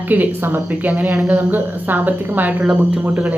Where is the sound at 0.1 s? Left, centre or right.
Right.